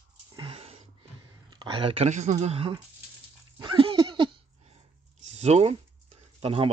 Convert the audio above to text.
Alter, kann ich das noch so? So, dann haben wir.